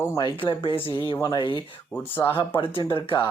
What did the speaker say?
மைக்கில் பேசி இவனை உற்சாகப்படுத்திட்டு இருக்கா.